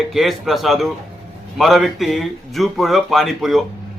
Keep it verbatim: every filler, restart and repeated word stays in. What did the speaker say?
KS Prasad, మరో వ్యక్తి జూపుడో పానీపూరియో.